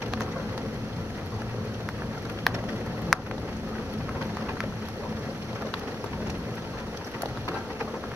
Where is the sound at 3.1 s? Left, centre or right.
Centre.